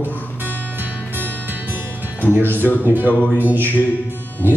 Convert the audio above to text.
Не ждет никого и ничей не.